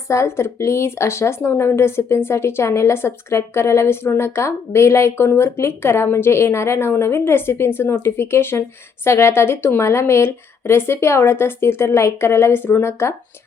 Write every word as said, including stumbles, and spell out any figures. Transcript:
असाल तर प्लीज अशाच नवनवीन रेसिपींसाठी चॅनेलला सबस्क्राईब करायला विसरू नका. बेल आयकॉनवर क्लिक करा, म्हणजे येणाऱ्या नवनवीन रेसिपींचं नोटिफिकेशन सगळ्यात आधी तुम्हाला मिळेल. रेसिपी आवडत असतील तर लाईक करायला विसरू नका.